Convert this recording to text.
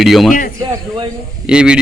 વિડીયોમાં. એ.